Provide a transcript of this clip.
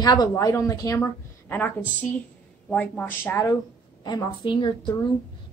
Have a light on the camera and I can see like my shadow and my finger through.